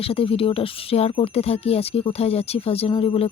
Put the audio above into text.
সাথে ভিডিওটা শেয়ার করতে থাকি। আজকে কোথায় যাচ্ছি 1 জানুয়ারি বলে।